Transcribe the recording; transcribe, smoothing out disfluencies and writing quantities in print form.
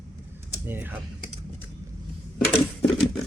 นี่นะครับ